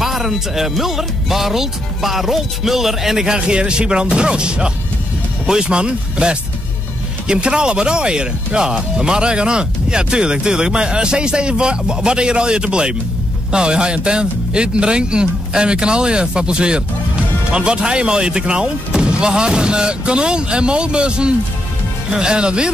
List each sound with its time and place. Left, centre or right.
0.0 s speech: centre
3.3 s speech: centre